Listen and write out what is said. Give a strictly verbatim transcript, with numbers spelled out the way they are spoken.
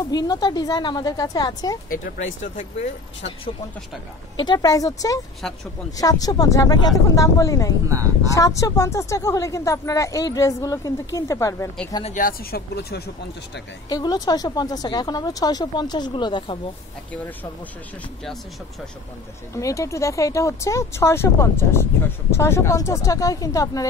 ভিন্নতা ডিজাইন আমাদের কাছে আছে। এটার প্রাইসটা থাকবে সাতশো পঞ্চাশ টাকা। এটার প্রাইস হচ্ছে সাতশো পঞ্চাশ। সাতশো পঞ্চাশ। আমরা কি এতক্ষণ দাম বলি নাই? না। সাতশো পঞ্চাশ টাকা হলে কিন্তু আপনারা এই ড্রেসগুলো কিন্তু কিনতে পারবেন। এখানে যা আছে সবগুলো ছয়শো পঞ্চাশ টাকায়। এগুলো ছয়শো পঞ্চাশ টাকা। এখন আমরা ছয়শো পঞ্চাশ গুলো দেখাবো। একেবারে সর্বশেষ যা আছে সব ছয়শো পঞ্চাশ। আমি এটা একটু দেখাই, এটা হচ্ছে ছয়শো পঞ্চাশ। ছয়শো পঞ্চাশ টাকায় কিন্তু আপনারা।